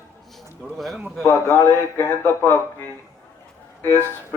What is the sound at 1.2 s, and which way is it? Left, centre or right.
A man's voice, left.